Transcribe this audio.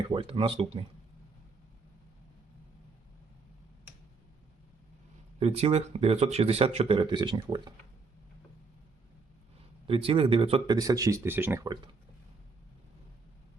Вольта. Наступний. 3,964 вольта. 3,956 вольта.